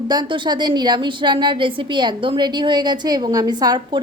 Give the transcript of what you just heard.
দুর্দান্ত স্বাদের নিরামিষ রান্নার রেসিপি একদম রেডি হয়ে গেছে এবং আমি সার্ভ করে।